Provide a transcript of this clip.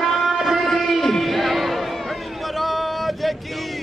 महाराज की।